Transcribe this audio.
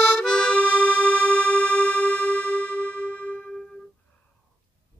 (no speech)